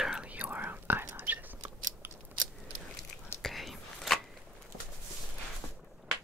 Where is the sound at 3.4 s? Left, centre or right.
Centre.